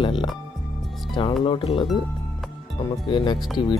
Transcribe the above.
അല്ല, സ്റ്റാളിലോട്ടുള്ളത് നമുക്ക് നെക്സ്റ്റ്.